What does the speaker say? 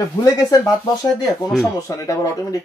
ভুলে গেছেন ভাত বসায় দিয়ে, কোনো সমস্যা নেই, এটা আবার অটোমেটিক।